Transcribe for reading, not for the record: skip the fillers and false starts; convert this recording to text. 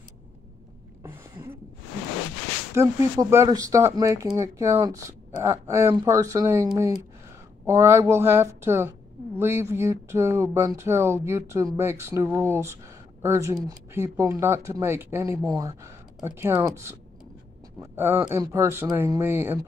Then people better stop making accounts impersonating me, or I will have to leave YouTube until YouTube makes new rules urging people not to make any more accounts impersonating me.